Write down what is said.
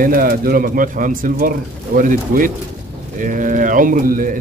هنا دول مجموعة حمام silver وارد الكويت. عمر.